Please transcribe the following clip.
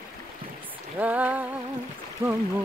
Svatko.